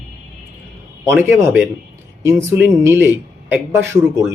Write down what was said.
অনেকে ভাবেন ইনসুলিন নিলেই একবার শুরু করলে।